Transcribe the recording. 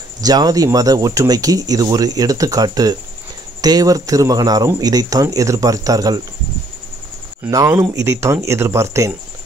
ஜாதி மத ஒற்றுமைக்கு இது ஒரு எடுத்துக்காட்டு. தேவர் திருமகனாரும் இதைத்தான் எதிர்பார்த்தார்கள். நானும் இதைத்தான் எதிர்பார்த்தேன்.